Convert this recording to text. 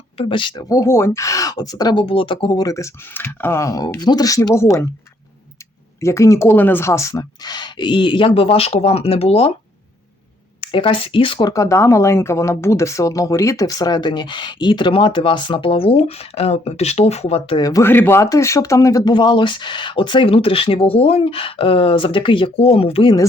Вибачте, вогонь. Оце треба було так оговоритись. Внутрішній вогонь, який ніколи не згасне. І як би важко вам не було, якась іскорка, да, маленька, вона буде все одно горіти всередині і тримати вас на плаву, підштовхувати, вигрібати, щоб там не відбувалось. Оцей внутрішній вогонь, завдяки якому ви не